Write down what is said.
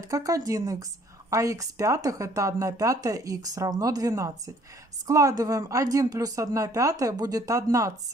Как 1х, а х пятых это 1 пятая х равно 12. Складываем 1 плюс 1 пятая будет 1.